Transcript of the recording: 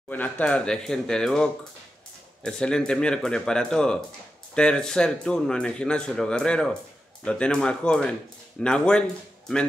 Buenas tardes, gente de BOC. Excelente miércoles para todos. Tercer turno en el gimnasio Los Guerreros. Lo tenemos al joven Nahuel Mendoza.